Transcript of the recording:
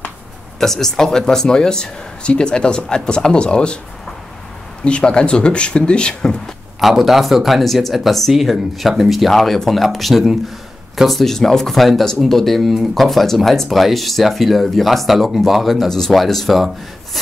Das ist auch etwas Neues. Sieht jetzt etwas anders aus. Nicht mal ganz so hübsch, finde ich. Aber dafür kann es jetzt etwas sehen. Ich habe nämlich die Haare hier vorne abgeschnitten. Kürzlich ist mir aufgefallen, dass unter dem Kopf, also im Halsbereich, sehr viele Virasta-Locken waren. Also es war alles